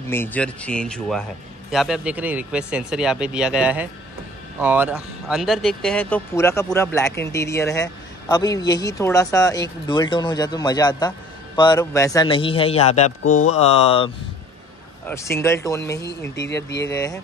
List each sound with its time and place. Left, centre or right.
0.1 s speech: centre